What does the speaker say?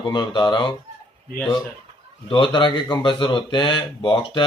आपको मैं बता रहा हूँ। तो दो तरह के कंप्रेसर होते हैं, बॉक्स।